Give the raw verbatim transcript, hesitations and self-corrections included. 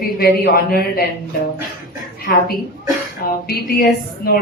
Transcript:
Feel very honored and happy. B T S.